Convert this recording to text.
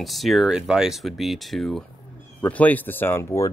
Sincere advice would be to replace the soundboard.